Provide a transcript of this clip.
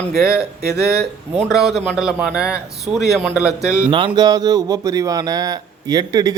4. இது மூன்றாவது மண்டலமான சூரிய மண்டலத்தில் நான்காவது உபப்பிரிவான 8 டிகிரி.